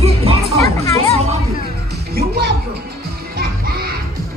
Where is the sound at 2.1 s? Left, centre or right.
Right.